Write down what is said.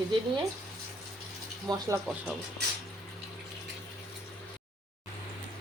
ভেজে নিয়ে মশলা কষাবো।